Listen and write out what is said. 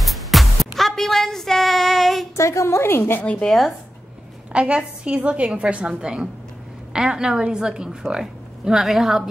Happy Wednesday! It's like good morning, Bentley Bears. I guess he's looking for something. I don't know what he's looking for. You want me to help